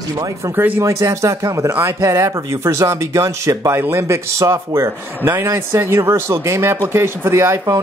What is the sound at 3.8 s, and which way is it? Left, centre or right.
Speech, right.